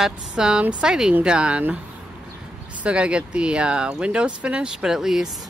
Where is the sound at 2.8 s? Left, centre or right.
Centre.